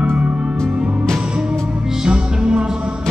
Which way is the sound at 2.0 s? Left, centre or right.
Right.